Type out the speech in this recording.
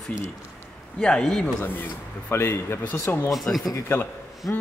Conferir. E aí, meus amigos, eu falei, já pensou se eu monto, fica aquela.